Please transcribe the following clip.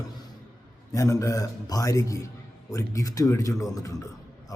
ഞാൻ എന്റെ ഭാര്യയ്ക്ക് ഒരു ഗിഫ്റ്റ് മേടിച്ചുകൊണ്ട് വന്നിട്ടുണ്ട്.